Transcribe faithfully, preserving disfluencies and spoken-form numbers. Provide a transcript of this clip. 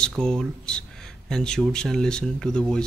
Calls and shoots and listen to the voice.